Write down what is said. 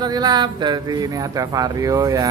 Kilap. Jadi ini ada Vario ya.